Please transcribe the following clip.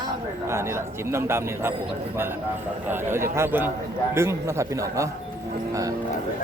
นี่แหละจิ๋มดำๆนี่ครับผมนี่แหละ เดี๋ยวจะพาเบิ้งดึงนะครับพี่น้องเนาะ